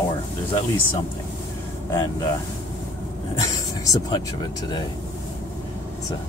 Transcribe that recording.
There's at least something. And there's a bunch of it today. It's a